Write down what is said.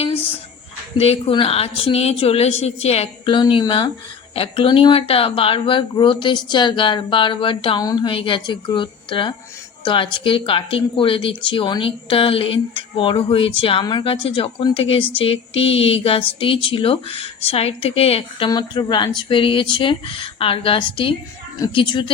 দেখুন, আজ নিয়ে চলে এসেছি অ্যাক্লোনিমা। অ্যাক্লোনিমাটা বারবার গ্রোথ এসছে আর বারবার ডাউন হয়ে গেছে গ্রোথটা। তো আজকে কাটিং করে দিচ্ছি, অনেকটা লেন্থ বড় হয়েছে। আমার কাছে যখন থেকে এসছে একটি এই গাছটিই ছিল, সাইড থেকে একটা মাত্র ব্রাঞ্চ বেরিয়েছে আর গাছটি কিছুতে।